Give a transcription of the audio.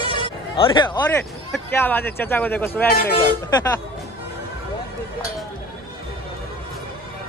अरे अरे क्या बात है, चाचा को देखो स्वैग देखो।